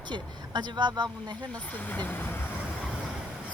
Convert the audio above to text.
Ki acaba ben bu nehre nasıl gidebilirim?